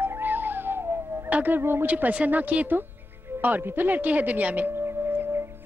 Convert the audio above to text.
अगर वो मुझे पसंद ना किए तो? और भी तो लड़के हैं दुनिया में।